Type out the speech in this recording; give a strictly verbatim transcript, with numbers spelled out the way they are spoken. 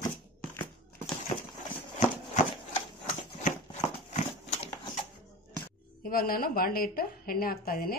ಇವಾಗ ನಾನು ಬಾಣಲೆ ಇಟ್ಟು ಎಣ್ಣೆ ಹಾಕ್ತಾಯಿದ್ದೀನಿ.